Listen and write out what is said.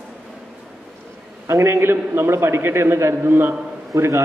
അങ്ങനെയെങ്കിലും നമ്മൾ പഠിക്കട്ടെ എന്ന് കരുതുന്ന ഒരു.